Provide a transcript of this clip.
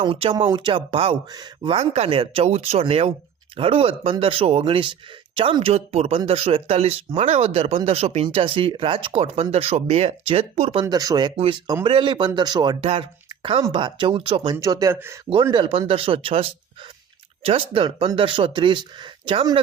ઊંચામાં ઊંચા ભાવ વાંકાનેર 1490, હળવદ 1519, જામજોધપુર 1541, માણાવદર 1585, રાજકોટ 1502, જેતપુર 1521, અમરેલી 1518, ખાંભા 1475, ગોંડલ 1506, જસદણ 1530, જામનગર.